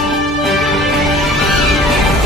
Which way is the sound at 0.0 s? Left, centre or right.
Centre.